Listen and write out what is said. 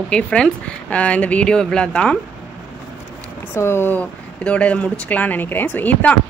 Okay friends, இந்த video இவ்வளோ தான். ஸோ இதோட இதை முடிச்சுக்கலாம்னு நினைக்கிறேன். ஸோ இதுதான்.